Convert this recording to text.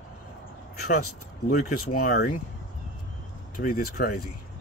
Trust Lucas wiring to be this crazy.